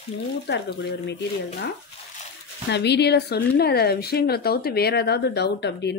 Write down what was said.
ஸ்மூத்தாக இருக்கக்கூடிய ஒரு மெட்டீரியல் தான். நான் வீடியோவில் சொன்ன விஷயங்களை தவிர்த்து வேறு ஏதாவது டவுட் அப்படின்னா.